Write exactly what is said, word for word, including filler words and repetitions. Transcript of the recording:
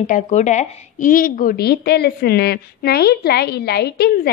కూడా ఈ గుడి తెలుసును. నైట్ ల ఈ లైటింగ్స్.